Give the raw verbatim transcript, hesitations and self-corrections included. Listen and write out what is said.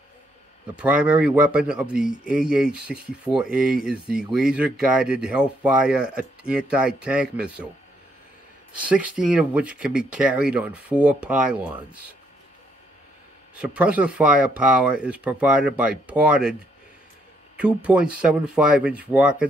The primary weapon of the A H sixty-four A is the laser-guided Hellfire anti-tank missile, sixteen of which can be carried on four pylons. Suppressive firepower is provided by podded two point seven five inch rockets.